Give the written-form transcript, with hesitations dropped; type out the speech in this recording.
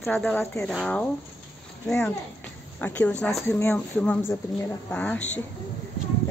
Entrada lateral, vendo? Aqui onde nós filmamos a primeira parte.